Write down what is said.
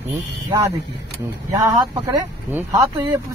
यहाँ देखिए, यहाँ हाथ पकड़े, हाथ तो ये।